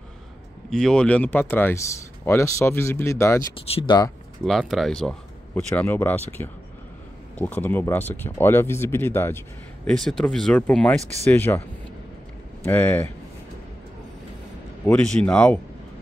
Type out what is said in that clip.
E eu olhando para trás. Olha só a visibilidade que te dá lá atrás, ó. Vou tirar meu braço aqui, ó. Colocando meu braço aqui, ó. Olha a visibilidade. Esse retrovisor, por mais que seja original,